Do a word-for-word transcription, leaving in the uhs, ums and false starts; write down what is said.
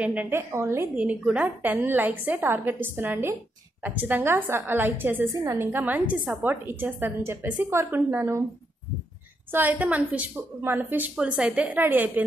ఏంటంటే ఓన్లీ దీనికి కూడా టెన్ లైక్సే టార్గెట్ ఇస్తున్నాండి. ఖచ్చితంగా లైక్ చేసేసి నన్ను ఇంకా మంచి సపోర్ట్ ఇచ్చేస్తారని చెప్పేసి కోరుకుంటున్నాను. సో అయితే మన ఫిష్ మన ఫిష్ పులుసు అయితే రెడీ అయిపోయింది.